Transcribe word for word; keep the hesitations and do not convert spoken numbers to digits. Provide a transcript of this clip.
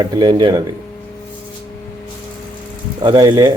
കട്ടിലേന്റെയാണത്. അതതിലെ.